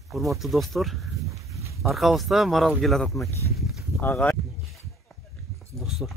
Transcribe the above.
Урматтуу достор, аркабызда марал келатат мынакей. Агай, достор.